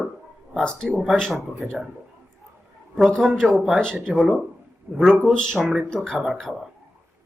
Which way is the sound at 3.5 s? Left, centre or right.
Centre.